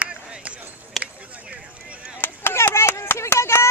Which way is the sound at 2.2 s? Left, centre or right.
Left.